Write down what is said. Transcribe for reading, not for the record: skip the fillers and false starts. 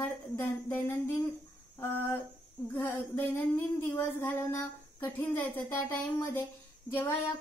दैनंदिन दिवस घालवणं कठीण जायचं. त्या टाईममध्ये जेव्हा या